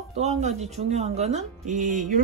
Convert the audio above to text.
또 한 가지 중요한 거는 이